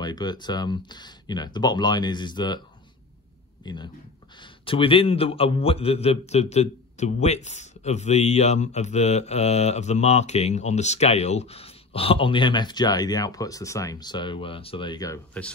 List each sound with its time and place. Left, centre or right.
0.0 s a man's voice: centre
3.6 s a man's voice: centre